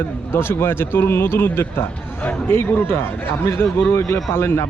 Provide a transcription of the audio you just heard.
দর্শক ভাই আছে, তরুণ নতুন উদ্যোক্তা, এই গরুটা আপনি তো গরু এগুলো পালেন না।